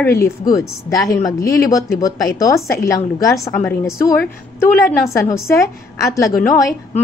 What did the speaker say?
Relief goods dahil maglilibot-libot pa ito sa ilang lugar sa Camarines Sur tulad ng San Jose at Lagonoy.